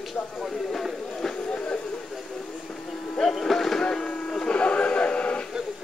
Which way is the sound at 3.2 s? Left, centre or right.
Centre.